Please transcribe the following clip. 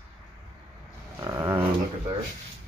Look at there.